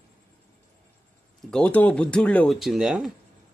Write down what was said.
గౌతమ బుద్ధుడిలో వచ్చిందా?